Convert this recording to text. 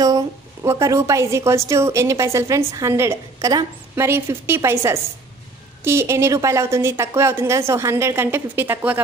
So ఒక రూపాయి is equals to ఎన్ని పైసలు ఫ్రెండ్స్? 100 కదా. మరి 50 పైసాస్కి ఎన్ని రూపాయలు అవుతుంది? తక్కువే అవుతుంది కదా. సో 100 కంటే 50 తక్కువ.